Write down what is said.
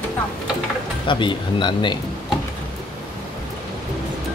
大笔很难呢。